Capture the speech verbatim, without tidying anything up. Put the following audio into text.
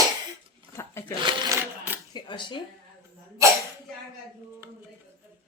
था- इकडे हे अशी.